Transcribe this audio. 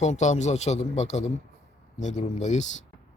Kontağımızı açalım bakalım ne durumdayız.